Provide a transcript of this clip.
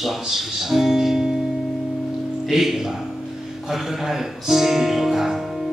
श्वास फेसाएको थियो। त्यही बेला खटखटायो कसैले ढोका।